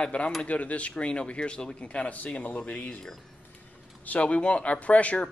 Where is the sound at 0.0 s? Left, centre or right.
Left.